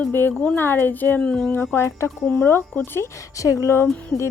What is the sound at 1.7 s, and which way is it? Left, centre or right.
Speech, left.